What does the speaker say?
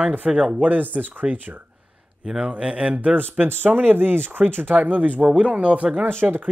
To figure out what is this creature, you know, and there's been so many of these creature type movies where we don't know if they're going to show the